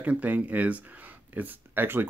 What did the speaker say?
Second thing is it's actually